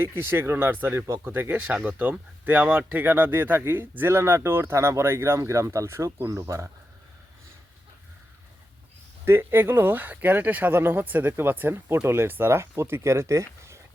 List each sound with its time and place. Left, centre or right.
0.0 s speech: right
9.2 s speech: right